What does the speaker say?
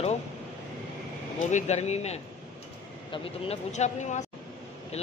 वो भी गर्मी में। कभी तुमने पूछा अपनी माँ से?